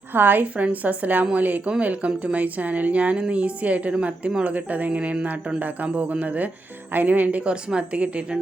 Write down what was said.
Hi friends, അസ്സലാമു അലൈക്കും. Welcome to my channel. ഞാനിന്ന് ഈസി ആയിട്ടൊരു മത്തി മുളകിട്ടത് എങ്ങനെയാണ് നാട്ടുണ്ടാക്കാൻ പോകുന്നത്. അതിന് വേണ്ടി കുറച്ച് മത്തി കിട്ടിയിട്ടുണ്ട്.